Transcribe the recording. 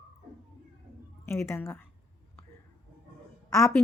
ఈ విధంగా. ఆ.